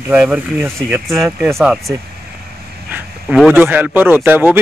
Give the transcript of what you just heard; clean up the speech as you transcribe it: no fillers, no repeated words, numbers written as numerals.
Driver की हैसियत के हिसाब से। वो जो हेल्पर होता है वो भी।